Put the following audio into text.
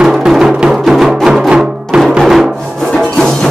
(no speech)